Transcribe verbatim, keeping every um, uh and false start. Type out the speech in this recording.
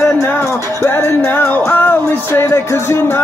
Now, better now. I only say that cause you're not.